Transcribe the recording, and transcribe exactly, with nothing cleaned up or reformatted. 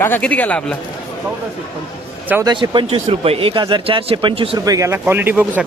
काका, किती गेला आपला? चौदाशे पंचवीस रुपये, एक हजार चारशे पंचवीस रुपये गेला. क्वालिटी बघू शकता.